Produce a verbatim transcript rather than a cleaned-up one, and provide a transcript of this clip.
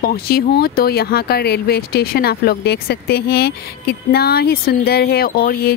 पहुंची हूं तो यहाँ का रेलवे स्टेशन आप लोग देख सकते हैं कितना ही सुंदर है। और ये।